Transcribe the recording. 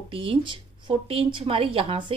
40 inch हमारे यहाँ से।